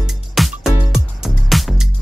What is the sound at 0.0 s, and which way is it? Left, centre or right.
Music, centre.